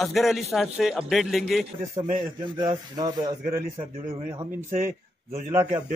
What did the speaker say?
असगर अली साहब से अपडेट लेंगे। इस समय SDM Dras जनाब असगर अली साहब जुड़े हुए हैं, हम इनसे जोजिला के अपडेट।